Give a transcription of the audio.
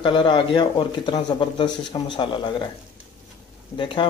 Colour आ गया और कितना ज़बरदस्त इसका मसाला लग रहा है, देखा।